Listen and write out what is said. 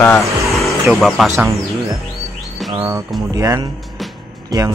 Kita coba pasang dulu ya. Kemudian yang